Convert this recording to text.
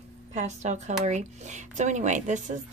Pastel colory. So anyway, this is